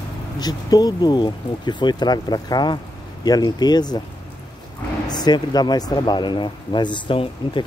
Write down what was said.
De tudo o que foi trago para cá e a limpeza, sempre dá mais trabalho, né? Mas estão impecáveis.